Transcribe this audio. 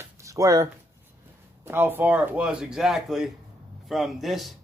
square how far it was exactly from this